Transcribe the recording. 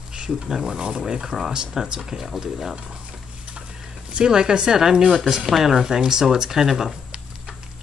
Shoot, and I went all the way across. That's okay, I'll do that. See, like I said, I'm new at this planner thing, so it's kind of a